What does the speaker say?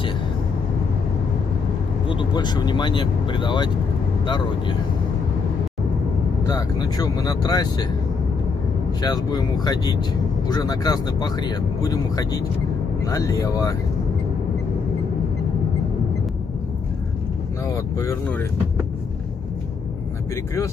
Буду больше внимания придавать дороге. Так, ну что, мы на трассе. Сейчас будем уходить уже на Красной Пахре. Будем уходить налево. Ну вот, повернули на перекресток.